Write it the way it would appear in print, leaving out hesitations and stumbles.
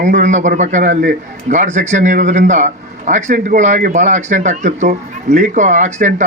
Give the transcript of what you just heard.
ಮಂಗಳೂರಿಂದ ಬರ್ಬೇಕಾದ್ರೆ ಅಲ್ಲಿ ಘಾಟ್ ಸೆಕ್ಷನ್ ಇರೋದ್ರಿಂದ ಆಕ್ಸಿಡೆಂಟ್ಗಳಾಗಿ ಭಾಳ ಆಕ್ಸಿಡೆಂಟ್ ಆಗ್ತಿತ್ತು. Leak accident.